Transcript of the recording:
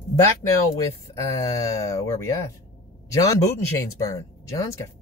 Back now with, where are we at? John Butenschoen's barn. John's got